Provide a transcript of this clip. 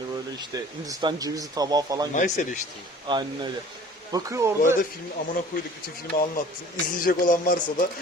Böyle işte Hindistan cevizi tabağı falan Nice eleştiri. Aynen öyle. Bakıyor orada. Bu arada filmi amına koyduk, bütün filmi anlattın. İzleyecek olan varsa da.